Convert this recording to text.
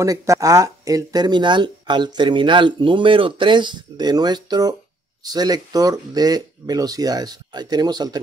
Conectar al terminal número 3 de nuestro selector de velocidades. Ahí tenemos al